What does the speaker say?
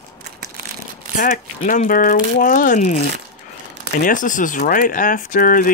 Pack number 1. And yes, this is right after the